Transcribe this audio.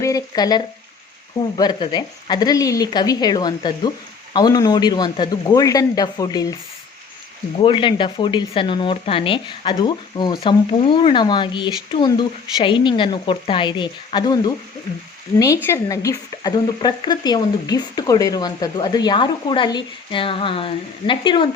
ಬೇರೆ ಕಲರ್ ಹೂವು ಬರ್ತದೆ. ಅದರಲ್ಲಿ ಇಲ್ಲಿ ಕವಿ ಹೇಳುವಂಥದ್ದು, ಅವನು ನೋಡಿರುವಂಥದ್ದು ಗೋಲ್ಡನ್ ಡಫೋಡಿಲ್ಸ್. ಗೋಲ್ಡನ್ ಡಫೋಡಿಲ್ಸನ್ನು ನೋಡ್ತಾನೆ. ಅದು ಸಂಪೂರ್ಣವಾಗಿ ಎಷ್ಟು ಒಂದು ಶೈನಿಂಗನ್ನು ಕೊಡ್ತಾ ಇದೆ. ಅದು ಒಂದು ನೇಚರ್ನ ಗಿಫ್ಟ್, ಅದೊಂದು ಪ್ರಕೃತಿಯ ಒಂದು ಗಿಫ್ಟ್ ಕೊಡಿರುವಂಥದ್ದು. ಅದು ಯಾರು ಕೂಡ ಅಲ್ಲಿ ನಟ್ಟಿರುವಂಥ.